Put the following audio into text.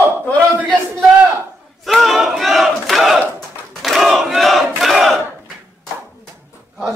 덜어드리겠습니다. 송영춘! 송영춘!